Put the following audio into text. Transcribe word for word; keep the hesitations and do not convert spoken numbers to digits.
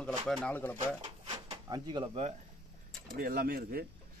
கலப்பை, நாலு கலப்பை, அஞ்சு கலப்பை, அப்படி எல்லாமே இருக்குது.